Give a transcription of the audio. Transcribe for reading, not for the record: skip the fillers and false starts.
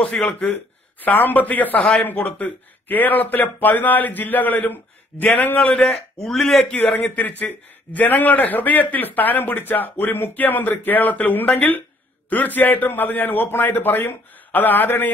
ികൾക്ക് സാമ്പത്തിക സഹായം കൊടുത്ത് കേരളത്തിലെ 14 ജില്ലകളിലും ജനങ്ങളുടെ ഉള്ളിലേക്ക് ഇറങ്ങിത്തിരിച്ച് ജനങ്ങളുടെ ഹൃദയത്തിൽ സ്ഥാനം പിടിച്ച ഒരു മുഖ്യമന്ത്രി കേരളത്തിൽ ഉണ്ടെങ്കിൽ തീർച്ചയായിട്ടും അത് ഞാൻ ഓപ്പണായിട്ട് പറയും. അത് ആദരണീയ.